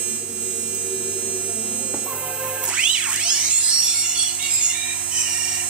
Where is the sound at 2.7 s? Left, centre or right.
Right.